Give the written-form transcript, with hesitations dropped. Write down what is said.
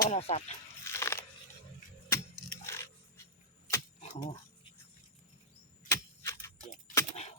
ทรศัพท์ โอ้